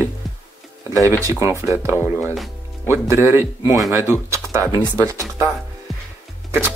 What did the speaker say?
هاد اللعيبات تيكونوا في les trolls وهذا. والدراري المهم هادو تقطع. بالنسبة للتقطاع.